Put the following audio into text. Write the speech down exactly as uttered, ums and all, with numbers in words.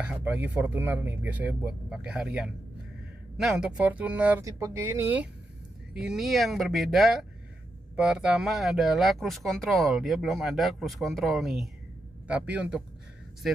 Apalagi Fortuner nih biasanya buat pakai harian. Nah, untuk Fortuner tipe G ini, ini yang berbeda pertama adalah cruise control. Dia belum ada cruise control nih. Tapi untuk